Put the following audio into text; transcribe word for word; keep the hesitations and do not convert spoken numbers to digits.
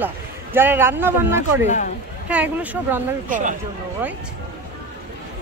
যারা রান্না বান্না করে, হ্যাঁ, এগুলো সব রান্না করার জন্য, রাইট?